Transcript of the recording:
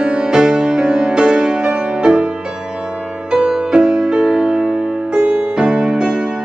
(no speech)